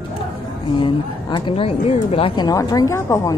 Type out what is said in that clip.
And I can drink beer, but I cannot drink alcohol.